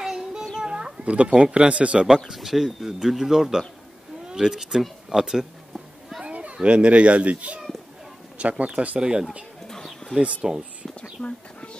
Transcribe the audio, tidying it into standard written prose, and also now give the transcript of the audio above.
Elinde ne var? Burada Pamuk Prenses var. Bak şey Düldül orada. Red Kit'in atı. Ve nereye geldik? Çakmak taşlara geldik. Flintstones. Çakmak.